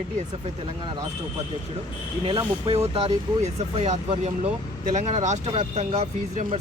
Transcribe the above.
Reddy, SFI Telangana రాష్ట్ర ఉపాధ్యక్షుడు. ఈ నెల 30వ తారీఖు ఎస్ఎఫ్ఐ ఆధ్వర్యంలో తెలంగాణ రాష్ట్ర వ్యాప్తంగా ఫీజు.